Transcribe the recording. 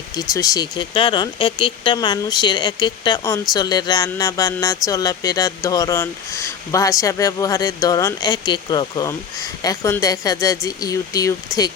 কিছু শিখে, কারণ এক একটা মানুষের এক একটা অঞ্চলের রান্না বান্না, চলাফেরার ধরন, ভাষা ব্যবহারের ধরন এক এক রকম। এখন দেখা যায় যে ইউটিউব থেকে।